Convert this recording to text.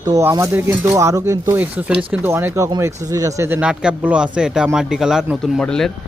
তো আমাদের কিন্তু আরও কিন্তু এক্সেসরিজ কিন্তু অনেক রকমের এক্সেসরিজ আছে, যে নাট ক্যাপগুলো আছে, এটা মাল্টি কালার নতুন মডেলের।